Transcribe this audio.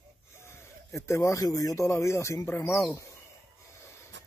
Este barrio que yo toda la vida siempre he amado.